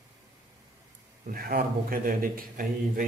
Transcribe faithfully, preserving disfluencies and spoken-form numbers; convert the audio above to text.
نحاربوا كذلك أي.